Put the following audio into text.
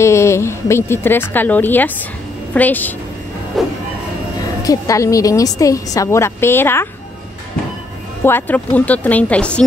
23 calorías, fresh. ¿Qué tal? Miren este sabor a pera, 4.35.